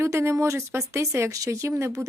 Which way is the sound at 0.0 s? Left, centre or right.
Right.